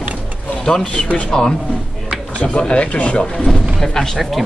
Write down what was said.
Don't switch on, because you've got electric shock. Have unsafety.